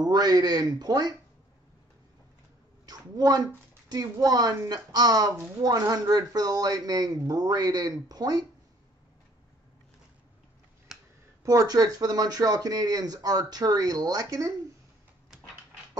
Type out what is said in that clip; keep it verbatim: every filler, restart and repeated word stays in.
Brayden Point. twenty-one of one hundred for the Lightning, Brayden Point. Portraits for the Montreal Canadiens, Artturi Lehkonen.